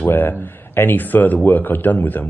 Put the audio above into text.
Where any further work I'd done with them.